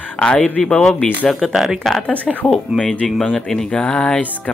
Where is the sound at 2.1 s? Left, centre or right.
Left.